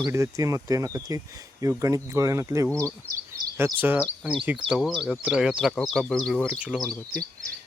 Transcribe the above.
ಹಿಡಿತೈತಿ. ಮತ್ತು ಏನಾಕತಿ, ಇವು ಗಣಿಕೆಗಳು ಏನತ್ಲೆ ಇವು ಹೆಚ್ಚು ಹಿಗ್ತಾವು, ಎತ್ತರ ಎತ್ತರ ಆಕಾವು, ಕಬ್ಬು ಇಳುವರಿ ಚಲೋ ಹೊಂದತೈತಿ.